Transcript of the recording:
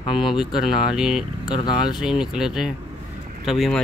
हम अभी करनाल से ही निकले थे, तभी हमारी।